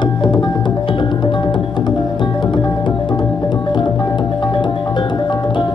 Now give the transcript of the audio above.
(no speech)